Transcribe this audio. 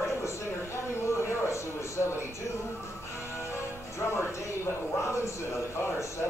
With singer Emmylou Harris, who is 72. Drummer Dave Robinson of the Cars,